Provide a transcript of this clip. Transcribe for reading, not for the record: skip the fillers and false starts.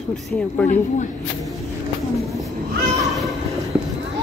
कुर्सियाँ पड़ी।